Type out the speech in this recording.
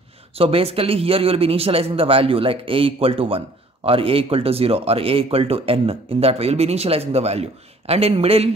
So basically here you will be initializing the value like a equal to 1 or a equal to 0 or a equal to n. In that way you will be initializing the value, and in middle